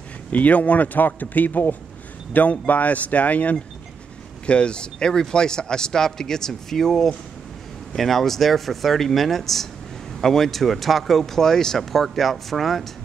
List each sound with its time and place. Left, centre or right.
0.3 s speech: left
4.5 s speech: left; by 12.8 s centre